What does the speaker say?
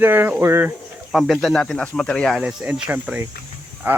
Or pambenta natin as materyales and syempre,